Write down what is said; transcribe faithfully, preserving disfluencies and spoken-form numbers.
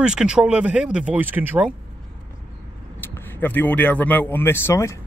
Cruise control over here with the voice control. You have the audio remote on this side.